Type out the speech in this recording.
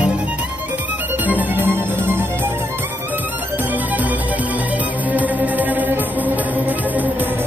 (no speech)